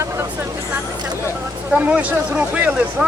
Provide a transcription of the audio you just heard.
Та ми вже зробили.